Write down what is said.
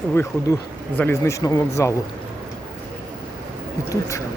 Виходу залізничного вокзалу. І тут.